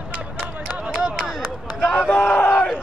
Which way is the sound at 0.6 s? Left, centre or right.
Right.